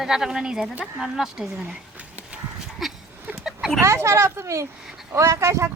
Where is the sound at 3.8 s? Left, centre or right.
Right.